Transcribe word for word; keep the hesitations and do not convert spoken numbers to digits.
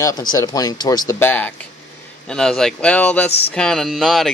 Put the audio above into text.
Up instead of pointing towards the back. And I was like, well, that's kind of not